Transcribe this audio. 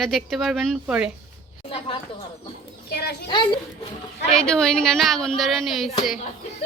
দেখতে পারবেন পরে। এই তো হইন কেন আগুন ধরানি হয়েছে।